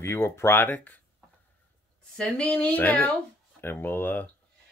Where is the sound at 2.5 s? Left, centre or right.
Left.